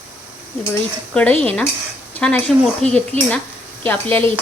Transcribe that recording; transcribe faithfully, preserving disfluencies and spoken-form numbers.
हे बघा, इथे कढई आहे ना, छान अशी मोठी घेतली ना की आपल्याला.